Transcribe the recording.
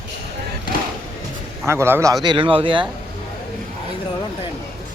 అన్న గులాబీలు ఆగుతాయి, ఎల్లుండి ఆగుతాయా? 5 రోజులు ఉంటాయండి.